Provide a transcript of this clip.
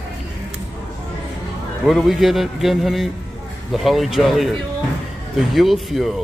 What do we get again, honey? The Holly Jolly or the Yule Fuel.